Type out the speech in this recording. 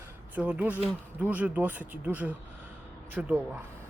Цього дуже, дуже досить і дуже чудово.